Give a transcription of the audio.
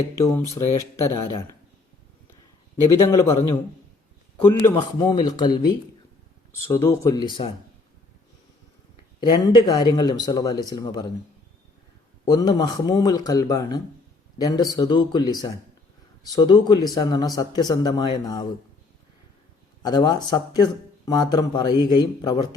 ഏറ്റവും ശ്രേഷ്ഠരാരാണ്? നബിതങ്ങൾ പറഞ്ഞു, കുല്ലു മഹ്മൂമിൽ ഖൽബി സ്വദൂഖുൽ ലിസാൻ. രണ്ട് കാര്യങ്ങൾ നബി സല്ലല്ലാഹു അലൈഹി വസല്ലം പറഞ്ഞു. ഒന്ന് മഹ്മൂമുൽ ഖൽബാണ്, രണ്ട് സദൂഖുൽ ലിസാൻ. സദൂഖുൽ ലിസാൻ എന്ന് പറഞ്ഞാൽ സത്യസന്ധമായ നാവ്, അഥവാ സത്യം മാത്രം പറയുകയും പ്രവർത്തി.